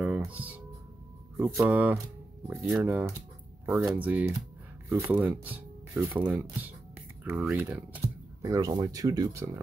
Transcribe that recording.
Hoopa, Magearna, Porygon Z, Bouffalant, Bouffalant, Greedent. I think there's only two dupes in there.